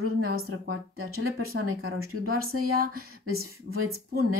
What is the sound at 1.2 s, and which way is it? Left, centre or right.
Speech, right.